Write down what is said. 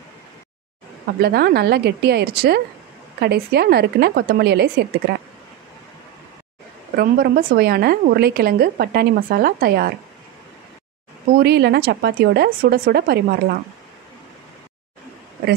அவ்வளோதான், நல்லா கெட்டியாயிருச்சு. கடைசியாக நறுக்குன கொத்தமல்லி இலையை சேர்த்துக்கிறேன். ரொம்ப ரொம்ப சுவையான உருளைக்கிழங்கு பட்டாணி மசாலா தயார். பூரி இல்லைன்னா சப்பாத்தியோட சுட சுட பரிமாறலாம்.